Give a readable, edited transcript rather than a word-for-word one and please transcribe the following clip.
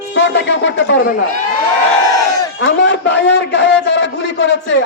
স্পর্ধা কেউ করতে পারবে না। আমার ভাইয়ের গায়ে যারা গুলি করেছে।